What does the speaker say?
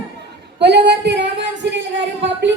పులవర్తి రామాంజనేయులు గారు పబ్లిక్.